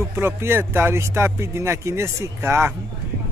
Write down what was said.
O proprietário está pedindo aqui nesse carro.